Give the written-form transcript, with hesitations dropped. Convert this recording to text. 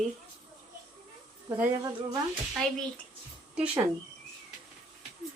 কোথায় যাবো বাবা? টিউশন।